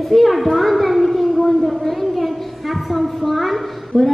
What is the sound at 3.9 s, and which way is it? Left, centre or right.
Speech, left.